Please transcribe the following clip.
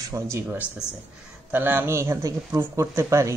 সময় জিরো আসতেছে। তাহলে আমি এখান থেকে প্রুভ করতে পারি।